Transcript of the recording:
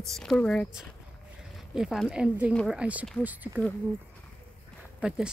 It's correct if I'm ending where I supposed to go, but the